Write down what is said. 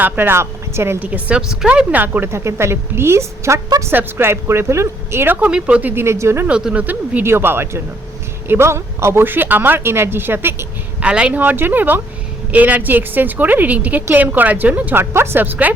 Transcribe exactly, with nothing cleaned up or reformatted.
আপনারা চ্যানেলটিকে সাবস্ক্রাইব না করে থাকেন, তাহলে প্লিজ ঝটপট সাবস্ক্রাইব করে ফেলুন এরকমই প্রতিদিনের জন্য নতুন নতুন ভিডিও পাওয়ার জন্য এবং অবশ্যই আমার এনার্জির সাথে অ্যালাইন হওয়ার জন্য এবং এনার্জি এক্সচেঞ্জ করে রিডিংটিকে ক্লেম করার জন্য ঝটপট সাবস্ক্রাইব।